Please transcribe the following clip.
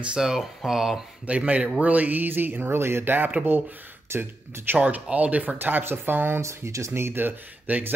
So they've made it really easy and really adaptable to charge all different types of phones. You just need the exact